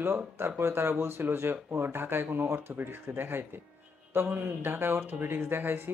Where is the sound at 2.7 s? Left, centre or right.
Right.